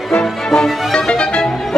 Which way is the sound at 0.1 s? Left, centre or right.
Centre.